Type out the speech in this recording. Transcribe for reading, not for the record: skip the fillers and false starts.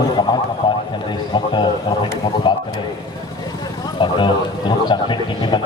कमाल का पारी खेल रहे इस वक्त। रोहित की बात करें और group champion team भी।